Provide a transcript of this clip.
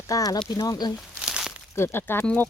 กล้าแล้วพี่น้องเอ้ย เกิดอาการงก